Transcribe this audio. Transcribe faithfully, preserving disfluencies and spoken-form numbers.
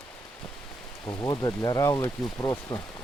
Погода для равликів просто.